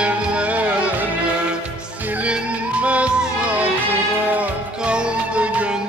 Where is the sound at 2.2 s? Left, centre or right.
Right.